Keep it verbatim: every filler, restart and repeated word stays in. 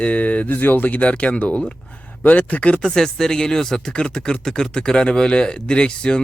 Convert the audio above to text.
E, düz yolda giderken de olur. Böyle tıkırtı sesleri geliyorsa, tıkır tıkır tıkır tıkır, hani böyle direksiyon.